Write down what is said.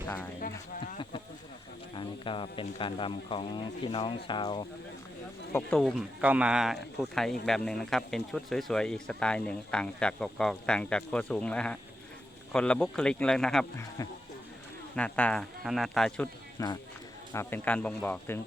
ถ่าย อันนี้ก็เป็นการรำของพี่น้องชาว กกตูมก็มาพูดไทยอีกแบบหนึ่งนะครับ เป็นชุดสวยๆอีกสไตล์หนึ่งต่างจากกกอกต่างจากโคสูงแล้วฮะ คนละบุคลิกเลยนะครับ หน้าตาชุดนะ เป็นการบ่งบอกถึง